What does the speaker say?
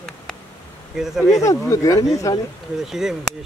यो त धेरै नै छ नि। यो त सिधै हुन्छ।